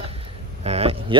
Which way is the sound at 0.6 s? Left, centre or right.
Centre.